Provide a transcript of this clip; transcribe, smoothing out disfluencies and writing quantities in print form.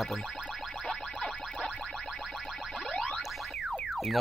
Happen.